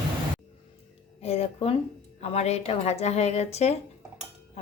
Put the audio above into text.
এই দেখুন, আমার এটা ভাজা হয়ে গেছে।